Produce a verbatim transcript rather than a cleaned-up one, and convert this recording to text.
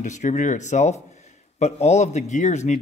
Distributor itself, but all of the gears need